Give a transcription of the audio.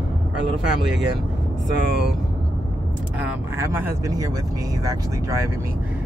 Our little family again. So I have my husband here with me. He's actually driving me.